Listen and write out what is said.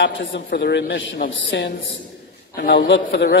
Baptism for the remission of sins, and I look for the